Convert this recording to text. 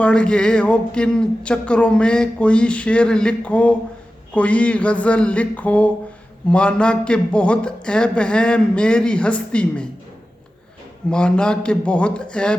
पड़ गए हो किन चक्करों में, कोई शेर लिखो कोई गज़ल लिखो। माना कि बहुत ऐब हैं मेरी हस्ती में, माना कि बहुत ऐब।